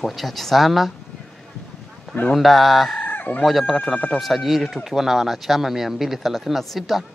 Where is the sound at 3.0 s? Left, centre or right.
Left.